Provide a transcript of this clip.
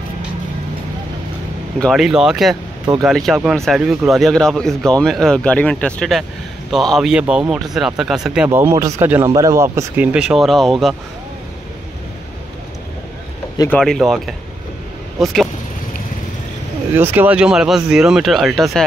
गाड़ी लॉक है तो गाड़ी की आपको मैंने साइड भी करवा दिया। अगर आप इस गाँव में गाड़ी में इंटरेस्टेड है तो आप ये बाऊ मोटर्स से रब्ता कर सकते हैं। बाऊ मोटर्स का जो नंबर है वो आपको स्क्रीन पे शो हो रहा होगा। ये गाड़ी लॉक है। उसके बाद जो हमारे पास 0 मीटर अल्टस है।